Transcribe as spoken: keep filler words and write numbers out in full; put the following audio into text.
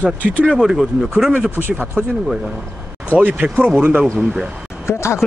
다 뒤틀려 버리거든요. 그러면서 부싱 다 터지는 거예요. 거의 백 퍼센트 모른다고 보면 돼요. 그냥 다.